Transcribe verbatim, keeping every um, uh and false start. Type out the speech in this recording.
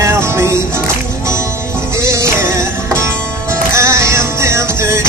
Me. Yeah, I am tempted.